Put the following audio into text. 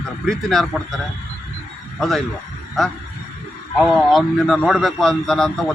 ಪ್ರೀತಿನ ಯಾರು ಕೊಡ್ತಾರೆ? ಹೌದಾ ಇಲ್ವಾ? ಹಾಂ, ಅವ್ನು ನಿನ್ನ ನೋಡಬೇಕು ಅಂತ.